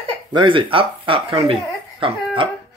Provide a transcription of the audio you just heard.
Let me see. Up, up, come to me. Come, up.